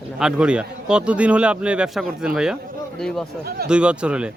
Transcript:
আটঘরিয়া। কতদিন হলে আপনি ব্যবসা করতেছেন ভাইয়া? 2 বছর। 2 বছর হলে।